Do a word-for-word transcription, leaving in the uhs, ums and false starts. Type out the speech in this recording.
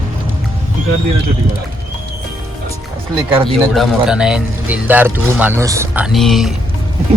कर दी ना छोटी बडा. असली कर दी. एवढा मोठा नाही दिलदार तू माणूस आणि.